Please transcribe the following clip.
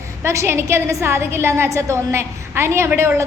പക്ഷെ എനിക്കതിന് സാധിക്കില്ല എന്ന് അച്ഛാ തോന്നുന്നേ. അനി അവിടെ ഉള്ളത്.